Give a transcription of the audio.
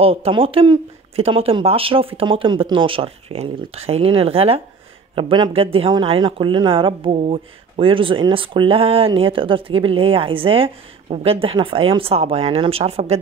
الطماطم، في طماطم ب10 وفي طماطم ب12، يعني متخيلين الغلا. ربنا بجد يهون علينا كلنا يا رب ويرزق الناس كلها ان هي تقدر تجيب اللي هي عايزاه. وبجد إحنا في أيام صعبة، يعني أنا مش عارفة بجد.